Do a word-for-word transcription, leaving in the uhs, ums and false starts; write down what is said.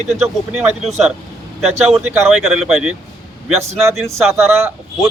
त्यांच्या गोपनीय माहितीनुसार त्याच्यावरती कारवाई करायला पाहिजे. व्यसनाधीन सातारा होत.